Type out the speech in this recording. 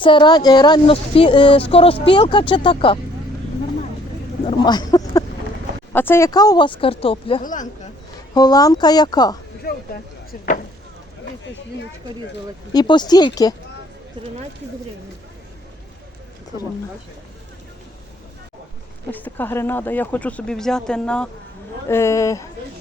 Це ранньо скороспілка чи така? Нормально. Нормально. А це яка у вас картопля? Голландка. Голландка яка? Жовта. Червона. Десь жіночка різала. І по стільки? 13 гривень. Ось така гренада я хочу собі взяти на.